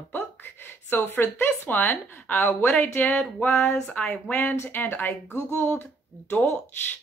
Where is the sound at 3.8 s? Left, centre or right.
Centre; by 6.5 s left.